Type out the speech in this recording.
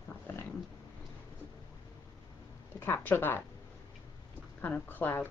Happening to capture that kind of cloud.